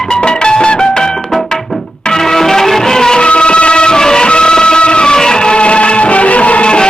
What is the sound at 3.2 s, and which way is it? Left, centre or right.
Music, left.